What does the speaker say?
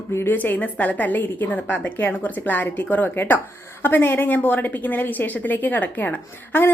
Video ചെയ്യുന്ന സ്ഥലത്തല്ല ഇരിക്കുന്നത്. അപ്പോൾ അതൊക്കെയാണ് കുറച്ച് ക്ലാരിറ്റി കുറവൊക്കെ കേട്ടോ. അപ്പോൾ നേരെ ഞാൻ ബോറടിപ്പിക്കുന്ന വിശേഷത്തിലേക്ക് കിടക്കുകയാണ്. അങ്ങനെ.